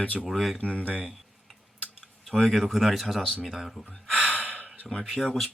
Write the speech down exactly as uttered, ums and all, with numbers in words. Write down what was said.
될지 모르겠는데 저에게도 그날이 찾아왔습니다, 여러분. 하, 정말 피하고 싶.